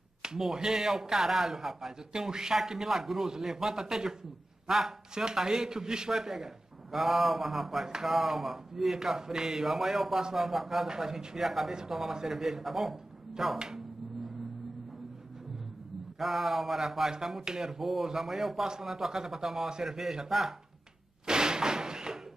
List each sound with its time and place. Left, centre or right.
0.6 s a man's voice: centre
2.1 s a man's voice: right
5.1 s a man's voice: right; by 7.8 s centre
7.8 s a man's voice: centre
8.1 s speech: centre
8.9 s a man's voice: centre
9.7 s speech: centre
10.9 s a man's voice: centre
16.2 s speech: centre
17.4 s speech: right
17.7 s a man's voice: centre
21.3 s a sound: right